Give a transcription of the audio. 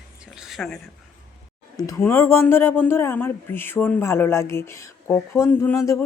চলো সঙ্গে থাকো। ধুনোর গন্ধটা বন্ধুরা আমার ভীষণ ভালো লাগে। কখন ধুনো দেবো।